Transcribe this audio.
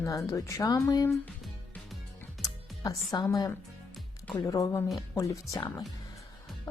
Над очами, а саме кольоровими олівцями.